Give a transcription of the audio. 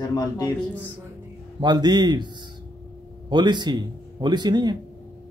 Maldives. Maldives. Holy See, Holy See नहीं है।